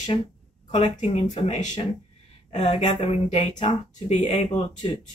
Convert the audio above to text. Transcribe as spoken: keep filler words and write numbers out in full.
Collecting information, uh, gathering data to be able to,